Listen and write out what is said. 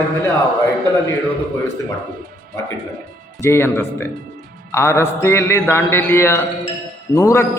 ಮೇಲೆ ಆ ವೆಹಿಕಲಲ್ಲಿ ಇಡೋದಕ್ಕೆ ವ್ಯವಸ್ಥೆ ಮಾಡ್ತೀವಿ ಮಾರ್ಕೆಟ್ನಲ್ಲಿ. JN ರಸ್ತೆ, ಆ ರಸ್ತೆಯಲ್ಲಿ ದಾಂಡೇಲಿಯ 100ಕ್ಕೆ.